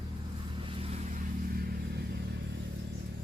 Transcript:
(no speech)